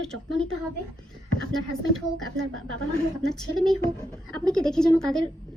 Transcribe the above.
যত্ন নিতে হবে। আপনার হাজব্যান্ড হোক, আপনার বাবা মা হোক, আপনার ছেলে মেয়ে হোক, আপনাকে দেখে যেন তাদের